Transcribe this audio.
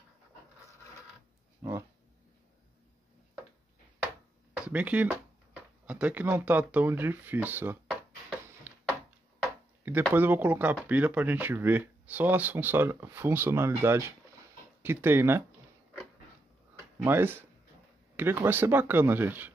Ó. Se bem que até que não tá tão difícil, ó. E depois eu vou colocar a pilha pra gente ver só as funcionalidades que tem, né? Mas creio que vai ser bacana, gente.